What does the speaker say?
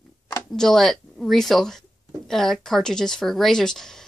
Gillette refill cartridges for razors.